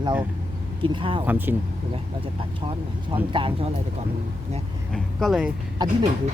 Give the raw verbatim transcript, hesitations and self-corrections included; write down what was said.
เรากินข้าว ความชิน ถูกไหมเราจะตักช้อนไหนช้อนกลางช้อนอะไรแต่ก่อนมันนะ อ่า ก็เลยอันที่หนึ่งคือ